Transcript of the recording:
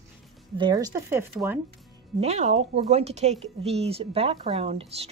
There's the fifth one. Now we're going to take these background